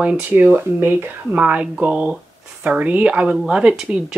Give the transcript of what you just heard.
Going to make my goal 30. I would love it to be